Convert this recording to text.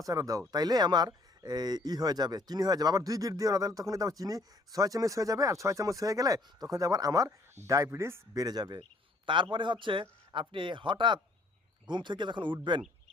দাও, তাইলে আমার এই হয়ে যাবে, চিনি হয়ে যাবে। আবার 2 গিট দিও না, তাহলে তখন আবার চিনি 6 চামচ হয়ে যাবে, আর 6 চামচ হয়ে গেলে তখন আবার আমার ডায়াবেটিস বেড়ে যাবে। তারপরে হচ্ছে আপনি হঠাৎ ঘুম থেকে যখন উঠবেন,